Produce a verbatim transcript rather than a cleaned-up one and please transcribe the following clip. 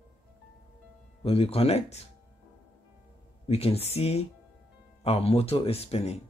When we connect, we can see our motor is spinning.